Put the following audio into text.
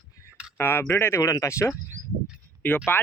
Breed అయితే చూడండి first. ఇక పాలు.